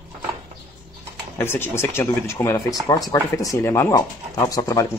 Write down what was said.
Aí você que tinha dúvida de como era feito esse corte é feito assim, ele é manual, tá? O pessoal que trabalha com